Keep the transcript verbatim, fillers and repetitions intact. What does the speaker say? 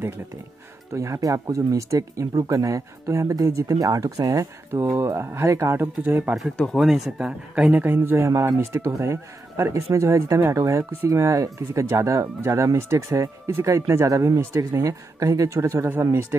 देख लेते हैं। तो यहाँ पे आपको जो मिस्टेक इंप्रूव करना है, तो यहाँ पे देखिए जितने भी आर्टवर्क्स आए हैं तो हर एक आर्टवर्क तो जो है परफेक्ट तो हो नहीं सकता, कहीं ना कहीं जो है हमारा मिस्टेक तो होता है। पर इसमें जो है जितना भी आर्टवर्क है किसी में किसी का ज़्यादा ज़्यादा मिस्टेक्स है, किसी का इतना ज़्यादा भी मिस्टेक्स नहीं है, कहीं कहीं छोटा छोटा सा मिस्टेक।